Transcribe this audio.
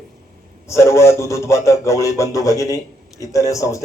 सर्व दूध उत्पादक गवळी बंधू भगिनी, इतर संस्थे.